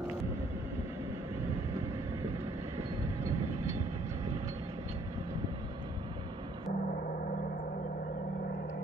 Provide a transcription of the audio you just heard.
(no speech)